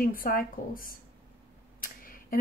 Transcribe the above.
Cycles. And